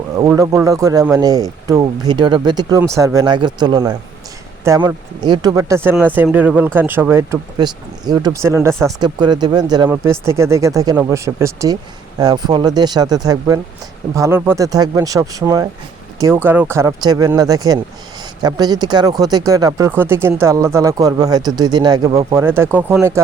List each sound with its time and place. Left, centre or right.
0.2 s speech: centre